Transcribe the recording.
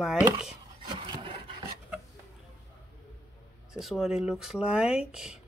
Like this is what it looks like.